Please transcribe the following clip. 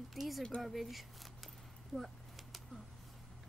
These are garbage. What? Oh.